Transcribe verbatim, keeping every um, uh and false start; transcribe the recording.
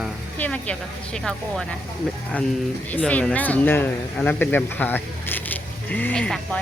ที่มันเกี่ยวกับชิคาโกนะ อันเรื่องอะไรนะ Sinners อันนั้นเป็นแวมไพร์ ไอ้สัตว์บอย.